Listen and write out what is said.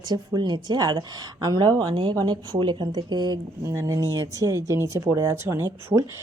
ফুল নিচে, আর আমরাও অনেক অনেক ফুল এখান থেকে মানে নিয়েছি। এই যে নিচে পড়ে আছে অনেক ফুল।